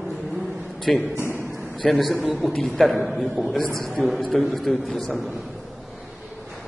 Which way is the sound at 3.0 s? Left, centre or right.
Centre.